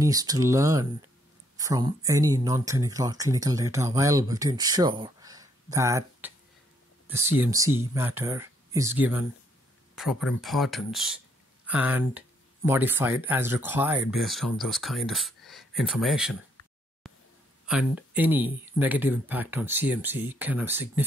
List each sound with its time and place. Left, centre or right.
0.0 s speech: centre